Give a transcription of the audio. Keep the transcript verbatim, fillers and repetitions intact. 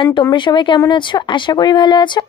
তোমরা সবাই কেমন আছো? আশা করি ভালো আছো।